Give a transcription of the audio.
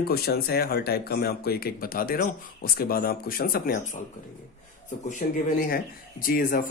Questions है हर type का मैं आपको एक एक बता दे रहा हूं, उसके बाद आप क्वेश्चंस अपने आप सॉल्व करेंगे। So question given ही है, g is a